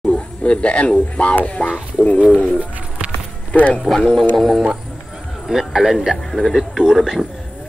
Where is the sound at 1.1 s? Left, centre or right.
Left.